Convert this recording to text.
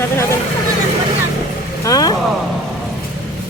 Natin. Ha?